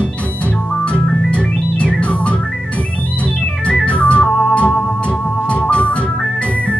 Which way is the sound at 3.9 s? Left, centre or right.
Left.